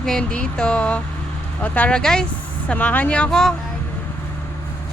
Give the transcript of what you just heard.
Ngayon dito. O tara guys, samahan niyo ako.